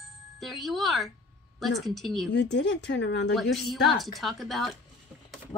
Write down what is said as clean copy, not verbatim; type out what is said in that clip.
There you are. Let's continue. You didn't turn around though. You're What do you want to talk about?